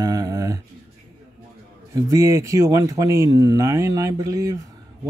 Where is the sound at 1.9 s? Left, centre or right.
Centre.